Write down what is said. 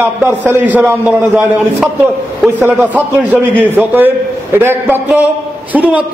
আপনার ছেলে হিসেবে আন্দোলনে যায় না, উনি ছাত্র, ওই ছেলেটা ছাত্র হিসেবে গিয়েছে। অতএব এটা একমাত্র শুধুমাত্র।